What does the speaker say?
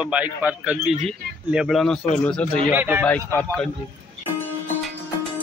Bike park કરી દીધી. લેબડાનો સોયલો છે તો એ આપણે બાઇક પાર્ક કરી દીધી.